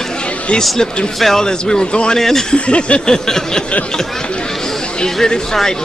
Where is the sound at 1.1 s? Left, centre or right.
Centre.